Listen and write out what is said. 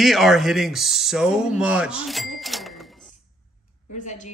We are hitting so much. Where's that?